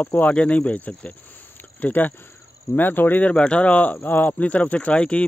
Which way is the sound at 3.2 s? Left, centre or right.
Left.